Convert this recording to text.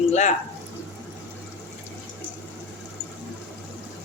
சரிங்களா?